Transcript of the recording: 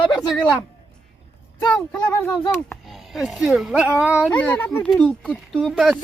বেড়ছে গেলাম, যাও খেলা বের যাও যাও। কুতু কুতু।